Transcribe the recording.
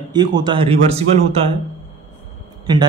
एक होता है रिवर्सिबल होता है।